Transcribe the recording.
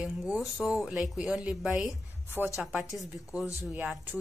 Dengu, so like we only buy 4 chapatis because we are 2